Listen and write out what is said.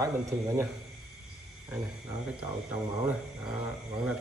Bình thường đó nha. Đây này, đó cái chậu trồng mẫu này, đó, vẫn là.